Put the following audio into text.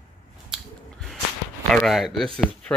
All right, this is